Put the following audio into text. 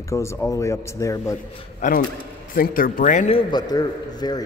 It goes all the way up to there, but I don't think they're brand new, but they're very